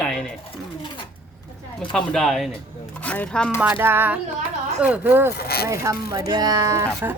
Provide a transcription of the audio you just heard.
ญ่เนี่ย ไม่ธรรมดาเนี่ย ไม่ธรรมดา เออเฮ้อไม่ธรรมดา ครับ